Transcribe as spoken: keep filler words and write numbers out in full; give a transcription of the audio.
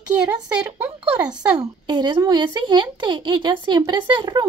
Quiero hacer un corazón. Eres muy exigente. Ella siempre se rompe.